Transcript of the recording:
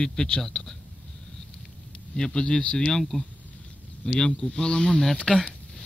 Відпечаток. Я подивився в ямку. В ямку впала монетка.